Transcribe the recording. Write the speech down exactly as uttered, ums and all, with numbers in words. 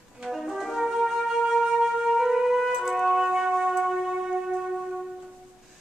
(no speech)